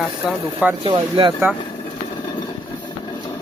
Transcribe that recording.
आता दुपारचे वाजले आता.